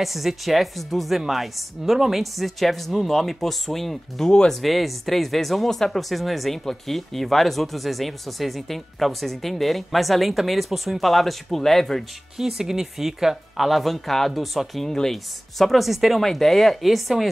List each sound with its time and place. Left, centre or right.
0.0 s speech: centre
4.3 s speech: centre
4.6 s speech: centre
12.4 s speech: centre